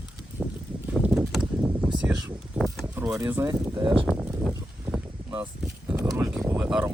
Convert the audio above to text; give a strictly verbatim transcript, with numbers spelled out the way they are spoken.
Всі ж прорізи теж. У нас рульки були.